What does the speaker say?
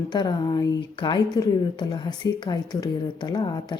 ಒಂಥರ ಈ ಕಾಯಿ ತುರಿ ಇರುತ್ತಲ್ಲ, ಹಸಿ ಕಾಯಿ ತುರಿ ಇರುತ್ತಲ್ಲ, ಆ ಥರ.